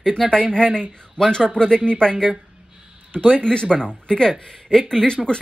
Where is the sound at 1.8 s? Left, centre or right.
Left.